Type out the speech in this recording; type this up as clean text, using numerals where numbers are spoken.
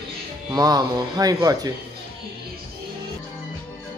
Mamă, hai încoace.